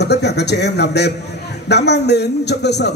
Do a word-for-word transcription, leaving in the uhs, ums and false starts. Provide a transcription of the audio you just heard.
Tất cả các chị em làm đẹp đã mang đến cho cơ sở.